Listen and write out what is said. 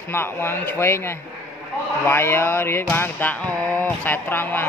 ថ្នាក់វាងឆ្វេងបាទ វាយរាជបាទកដាក់អូខ្សែត្រង់បាទ។